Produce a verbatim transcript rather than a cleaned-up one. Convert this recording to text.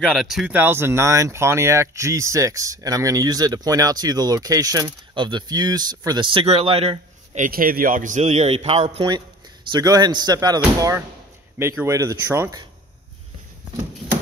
Got a two thousand nine Pontiac G six, and I'm gonna use it to point out to you the location of the fuse for the cigarette lighter, A K A the auxiliary power point. So go ahead and step out of the car, make your way to the trunk.